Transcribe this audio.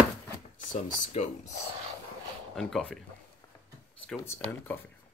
Some scones and coffee. Scones and coffee.